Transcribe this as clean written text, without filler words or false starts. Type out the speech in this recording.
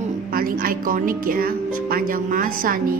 Paling ikonik ya sepanjang masa nih.